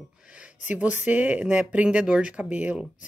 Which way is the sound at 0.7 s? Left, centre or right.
Right.